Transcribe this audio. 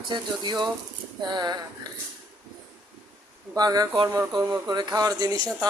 যদিও বার্গার কর্মর কর্মর করে খাওয়ার জিনিস না।